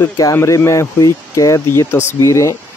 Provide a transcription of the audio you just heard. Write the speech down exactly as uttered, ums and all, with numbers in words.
कैमरे में हुई कैद ये तस्वीरें।